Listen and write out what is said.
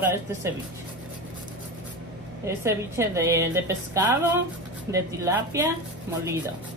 Este ceviche. Es ceviche de pescado, de tilapia molido.